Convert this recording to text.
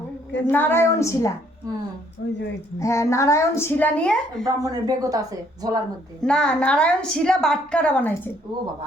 নারায়ণ শিলা। হ্যাঁ, নারায়ণ শিলা নিয়ে ব্রাহ্মণের বেগত আছে ঝোলার মধ্যে। না, নারায়ণ শিলা বাটকারা বানাইছে। ও বাবা।